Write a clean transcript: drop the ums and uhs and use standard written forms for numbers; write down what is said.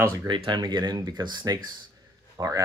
Now's a great time to get in because snakes are